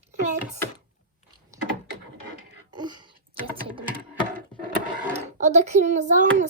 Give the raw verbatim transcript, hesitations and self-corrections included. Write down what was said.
Evet. Getirdim. O da kırmızı olmasın.